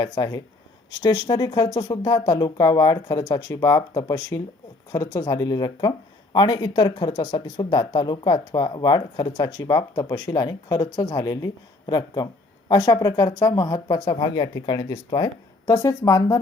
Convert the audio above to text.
आहे. स्टेशनरी खर्चसुद्धा तालुका, वार्ड, खर्चाची बाब, तपशील, खर्च झालेली रक्कम आणि इतर खर्चासाठी सुद्धा तालुका अथवा वार्ड, खर्चाची बाब, तपशील आणि खर्च झालेली रक्कम अशा प्रकारचा महत्त्वाचा भाग या ठिकाणी दिसतो आहे. तसेच मानधन.